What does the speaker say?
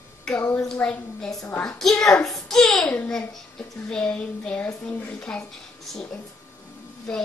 Goes like this a lot. Give up skin! And then it's very embarrassing because she is very